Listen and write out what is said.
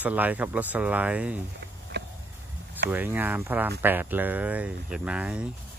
สไลด์ครับรถสไลด์ สวยงามพระราม8เลย เห็นไหม